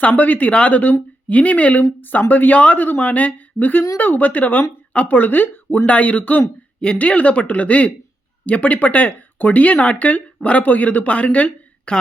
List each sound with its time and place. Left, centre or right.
0.0 s speech: left
6.7 s speech: left